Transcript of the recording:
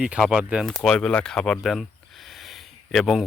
কি খাবার দেন, কয় বেলা খাবার দেন এবং